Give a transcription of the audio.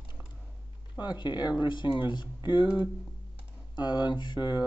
Okay, everything is good. I want to show you.